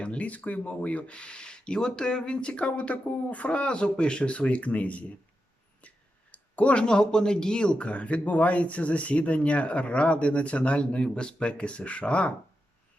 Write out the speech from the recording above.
Англійською мовою. І от він цікаву таку фразу пише в своїй книзі. Кожного понеділка відбувається засідання Ради національної безпеки США.